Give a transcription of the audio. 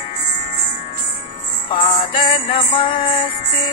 Pada Namaste.